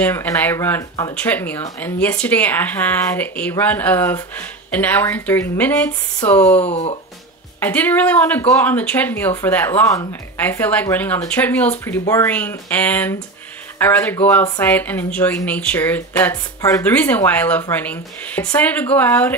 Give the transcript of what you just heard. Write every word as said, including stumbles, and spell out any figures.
And I run on the treadmill, and yesterday I had a run of an hour and thirty minutes, so I didn't really want to go on the treadmill for that long. I feel like running on the treadmill is pretty boring, and I rather go outside and enjoy nature. That's part of the reason why I love running. I decided to go out.